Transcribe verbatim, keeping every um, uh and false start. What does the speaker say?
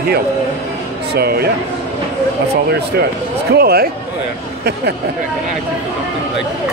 Healed. So yeah, that's all there is to it. It's cool, eh? Oh yeah. Can I ask you for something? Like.